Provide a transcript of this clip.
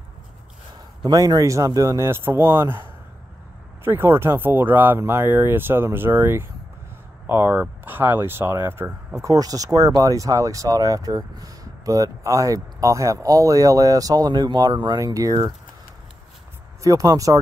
The main reason I'm doing this, for one, three-quarter ton four-wheel drive in my area, southern Missouri, are highly sought after. Of course, the square body's highly sought after, but I'll have all the LS, all the new modern running gear. Fuel pumps already.